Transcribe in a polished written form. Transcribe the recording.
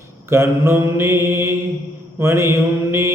கண்ணும் நீ மணியும் நீ.